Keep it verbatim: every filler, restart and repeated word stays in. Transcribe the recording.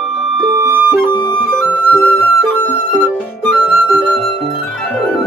(no speech)